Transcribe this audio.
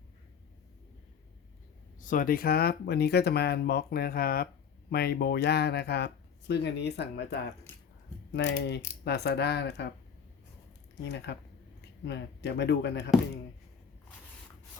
สวัสดีครับ วันนี้ก็จะมา unbox นะครับไมโบย่านะครับ ซึ่งอันนี้สั่งมาจาก ใน Lazada นะครับ นี่นะครับ มาเดี๋ยวมาดูกันนะครับเป็นยังไง